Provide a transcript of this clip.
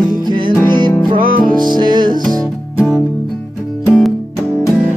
Make any promises.